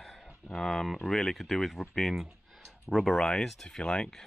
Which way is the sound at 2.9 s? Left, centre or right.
Centre.